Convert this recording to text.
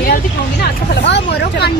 यार दिखाऊंगी ना अच्छा।